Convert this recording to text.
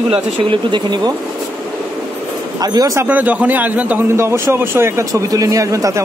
আছে সেগুলো একটু দেখে নিব। আর ভিউয়ার্স, আপনারা যখনই আসবেন তখন কিন্তু অবশ্যই অবশ্যই একটা ছবি তুলে নিয়ে আসবেন, তাতে।